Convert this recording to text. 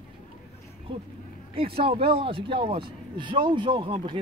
Goed, ik zou wel, als ik jou was, zo gaan beginnen.